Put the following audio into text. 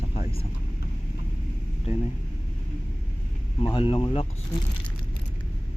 Saka isang. Okay na yun. Mahal ng Lux, eh.